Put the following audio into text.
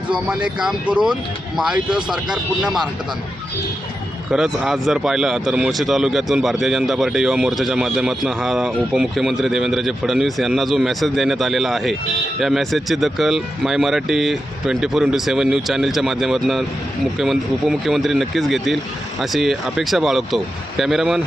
जोमाने काम करून महायुतीचं सरकार पुन्हा महाराष्ट्रात आणू. खरंच आज जर पाहिलं तर मुळशी तालुक्यातून भारतीय जनता पार्टी युवा मोर्चाच्या माध्यमातून हा उपमुख्यमंत्री देवेंद्रजी फडणवीस यांना जो मेसेज देण्यात आलेला आहे, या मेसेजची दखल माय मराठी 24x7 news चॅनलच्या माध्यमातून उपमुख्यमंत्री नक्कीच घेतील अशी अपेक्षा बाळगतो. कॅमेरामन.